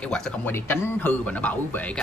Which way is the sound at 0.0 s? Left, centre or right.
Centre.